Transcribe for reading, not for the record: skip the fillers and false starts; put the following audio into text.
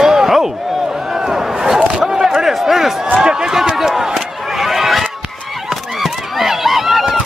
Oh! There it is, there it is. Get, get, get, get, get.